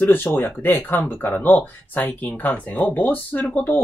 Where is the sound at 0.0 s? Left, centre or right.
Left.